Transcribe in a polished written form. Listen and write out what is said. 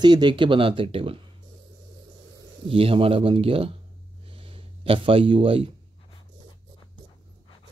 ये देख के बनाते हैं टेबल। ये हमारा बन गया FIUI।